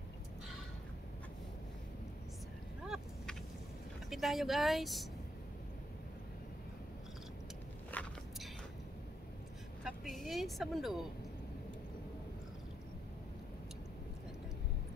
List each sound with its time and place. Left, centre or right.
2.9 s vehicle: centre
4.1 s speech: centre
7.9 s walk: centre
9.8 s a woman's voice: centre